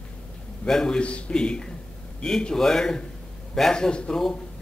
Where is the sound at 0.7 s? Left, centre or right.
Centre.